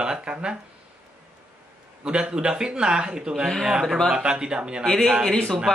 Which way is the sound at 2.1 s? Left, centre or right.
Centre.